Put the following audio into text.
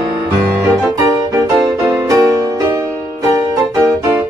(no speech)